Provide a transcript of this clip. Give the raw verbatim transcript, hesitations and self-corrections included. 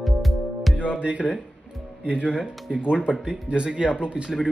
ये जो आप देख रहे हैं, ये जो है ये गोल्ड पट्टी, जैसे कि आप लोग पिछले वीडियो।